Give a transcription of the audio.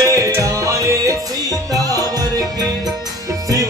आए सीतावर के। शिव।